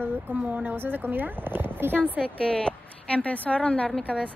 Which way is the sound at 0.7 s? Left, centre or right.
Right.